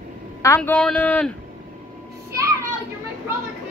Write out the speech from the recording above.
I'm going in. Shadow, you're my brother. Come